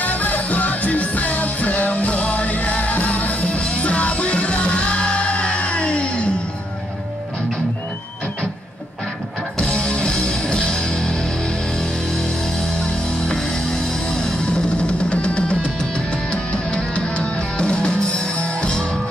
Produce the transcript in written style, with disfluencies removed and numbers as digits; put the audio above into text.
Хочеш серце моє, забирай!